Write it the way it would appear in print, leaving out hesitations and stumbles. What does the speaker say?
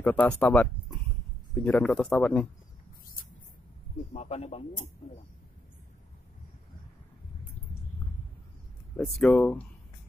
Kota Stabat, pinggiran kota Stabat nih. Makannya bang. Let's go.